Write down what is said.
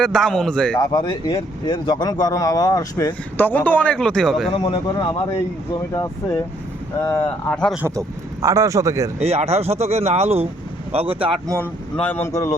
দাম অনুযায়ী। তারপরে এর এর যখন গরম আবহাওয়া আসবে তখন তো অনেক লতি হবে। তখন মনে করেন আমার এই জমিটা আছে 18 শতক। 18 শতকের। এই 18 শতকে না আলু অগত্যা 8 মণ 9 মণ করে।